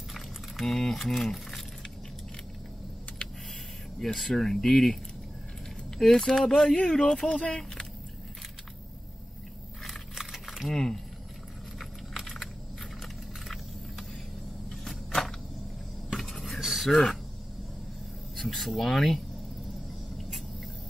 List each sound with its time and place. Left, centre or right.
0.7 s speech: centre
4.0 s speech: centre
5.9 s speech: centre
9.8 s a sound: centre
10.7 s speech: centre
11.8 s a sound: centre
13.0 s vehicle: centre
16.9 s speech: centre
18.3 s speech: centre